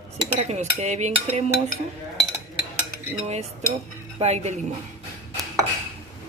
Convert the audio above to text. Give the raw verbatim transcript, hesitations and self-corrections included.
Sí, para que nos quede bien cremoso nuestro pie de limón.